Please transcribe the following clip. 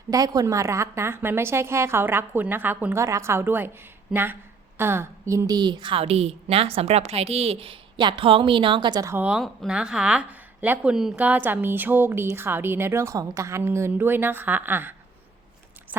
ได้คนมารักนะ มันไม่ใช่แค่เขารักคุณนะคะ คุณก็รักเขาด้วยนะ ยินดีข่าวดีนะสำหรับใครที่อยากท้องมีน้องก็จะท้องนะคะ และคุณก็จะมีโชคดีข่าวดีในเรื่องของการเงินด้วยนะคะอ่ะ